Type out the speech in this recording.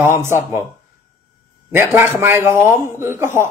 ហមសុទ្ធមកអ្នកខ្លះខ្មែរក្រហមគឺកុហក។